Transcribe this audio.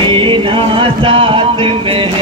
साथ में।